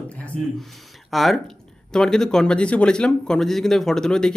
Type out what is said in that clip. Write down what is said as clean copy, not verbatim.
আর তোমার কিন্তু কনভার্জেন্সি বলেছিলাম, কনভার্জেন্সি কিন্তু আমি ফটো তুলেও।